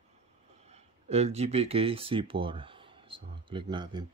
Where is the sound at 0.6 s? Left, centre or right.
Centre.